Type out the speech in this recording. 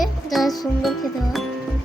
যা সুন্দর খেতে হয়।